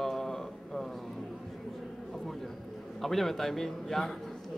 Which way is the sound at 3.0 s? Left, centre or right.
Centre.